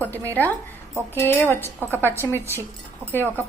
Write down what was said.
కొత్తిమీర, ఒక పచ్చిమిర్చి, ఒకే ఒక.